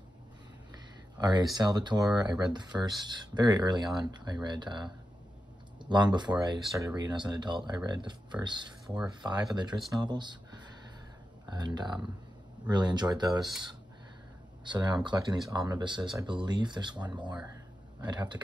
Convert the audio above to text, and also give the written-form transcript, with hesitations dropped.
R.A. Salvatore, I read the first, very early on, I read, long before I started reading as an adult, I read the first 4 or 5 of the Drizzt novels, and really enjoyed those. So now I'm collecting these omnibuses. I believe there's one more. I'd have to